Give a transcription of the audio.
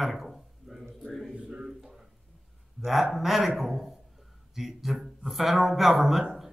Medical. That medical, the federal government.